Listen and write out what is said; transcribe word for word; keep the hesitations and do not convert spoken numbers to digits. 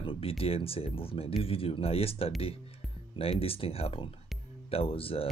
Obidient uh, movement. This video now yesterday, now this thing happened. That was uh,